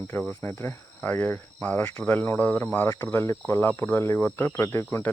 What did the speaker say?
ಅಂತ ಹೇಳ್ಬೋದು ಸ್ನೇಹಿತರೆ. ಹಾಗೆ ಮಹಾರಾಷ್ಟ್ರದಲ್ಲಿ ನೋಡೋದಾದ್ರೆ, ಮಹಾರಾಷ್ಟ್ರದಲ್ಲಿ ಕೊಲ್ಲಾಪುರದಲ್ಲಿ ಇವತ್ತು ಪ್ರತಿ ಕ್ವಿಂಟಲ್.